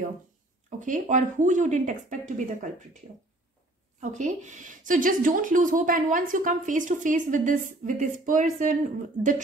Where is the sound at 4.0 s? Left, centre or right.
Right.